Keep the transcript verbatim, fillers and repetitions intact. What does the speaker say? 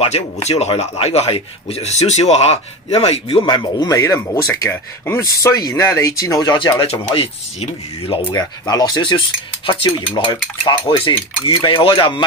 或者胡椒落去啦。嗱，呢個係胡椒少少喎嚇，因為如果唔係冇味咧，唔好食嘅。咁雖然咧你煎好咗之後咧，仲可以點魚露嘅。嗱，落少少黑椒鹽落去發好佢先，預備好嘅就唔係。